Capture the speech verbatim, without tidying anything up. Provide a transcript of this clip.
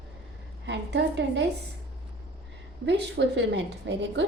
And third ten days, wish fulfillment. Very good.